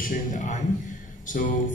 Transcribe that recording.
In the eye. So.